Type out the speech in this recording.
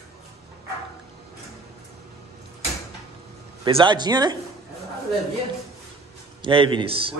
Pesadinha, né? É levinha. E aí, Vinícius?